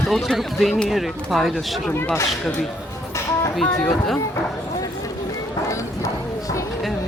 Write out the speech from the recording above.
Oturup deneyerek paylaşırım başka bir videoda. Evet.